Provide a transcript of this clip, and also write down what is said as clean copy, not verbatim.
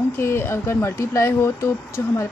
कि अगर मल्टीप्लाई हो तो जो हमारे।